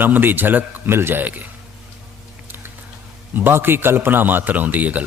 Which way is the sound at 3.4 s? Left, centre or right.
Right.